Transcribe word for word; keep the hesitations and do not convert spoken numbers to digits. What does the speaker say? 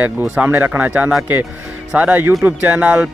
अगू सामने रखना चाहना कि साडा यूट्यूब चैनल।